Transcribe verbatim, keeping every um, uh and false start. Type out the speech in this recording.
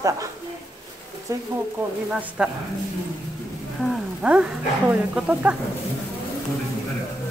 た。全方向見ました。はあ、そういうことか。